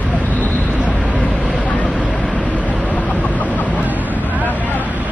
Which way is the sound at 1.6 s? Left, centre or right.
Left.